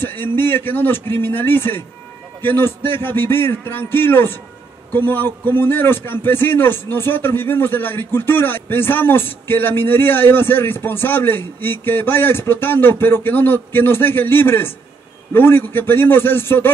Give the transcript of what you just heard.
Envíe, que no nos criminalice, que nos deja vivir tranquilos como comuneros campesinos. Nosotros vivimos de la agricultura. Pensamos que la minería iba a ser responsable y que vaya explotando, pero que nos deje libres. Lo único que pedimos es esos dos.